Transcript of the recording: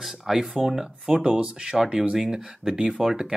iPhone photos shot using the default